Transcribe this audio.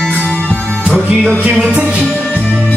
時々無敵。